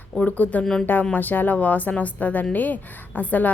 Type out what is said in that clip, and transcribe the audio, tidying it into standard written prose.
ఉడుకుతుంటే ఆ మసాలా వాసన వస్తుందండి. అసలు.